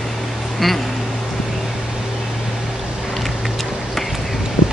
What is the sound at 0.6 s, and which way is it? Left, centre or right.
Speech, centre.